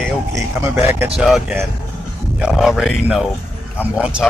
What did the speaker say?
Okay, coming back at y'all again. Y'all already know I'm going to talk.